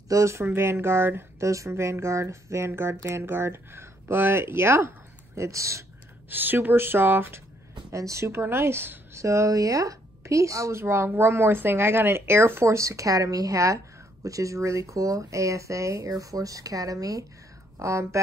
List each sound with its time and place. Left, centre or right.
0.1 s speech: right
6.3 s speech: right
7.9 s speech: right
9.1 s speech: right
17.7 s speech: right